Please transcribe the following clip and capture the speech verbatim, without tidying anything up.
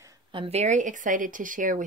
I'm very excited to share with